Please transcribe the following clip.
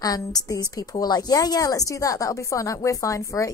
And these people were like, yeah, let's do that. That'll be fun. We're fine for it.